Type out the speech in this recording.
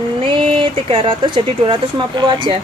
Ini 300 jadi 250 aja.